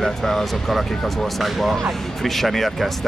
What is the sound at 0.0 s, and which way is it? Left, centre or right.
Speech, centre.